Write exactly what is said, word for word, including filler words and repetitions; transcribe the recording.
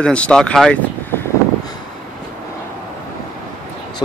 Than stock height. So.